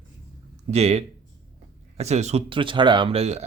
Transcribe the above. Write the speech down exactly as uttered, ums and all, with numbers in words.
যে, আচ্ছা, সূত্র ছাড়া আমরা।